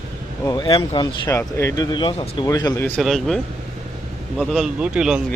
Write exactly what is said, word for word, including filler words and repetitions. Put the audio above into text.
ও M খান সাত, এই দুটি লঞ্চ আজকে বরিশাল থেকে ছেড়ে আসবে। গতকাল দুটি লঞ্চ।